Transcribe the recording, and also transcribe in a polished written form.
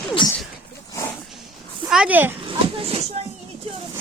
Hadi. Arkadaşlar, şu an itiyorum.